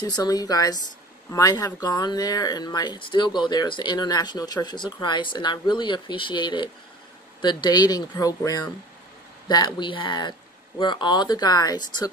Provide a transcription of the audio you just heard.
Some of you guys might have gone there and might still go there. It's the International Churches of Christ, and I really appreciated the dating program that we had, where all the guys took